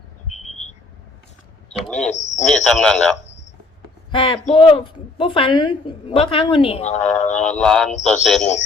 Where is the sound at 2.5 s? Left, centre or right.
Centre.